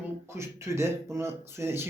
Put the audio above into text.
Bu kuş tüyde bunu suyuna iki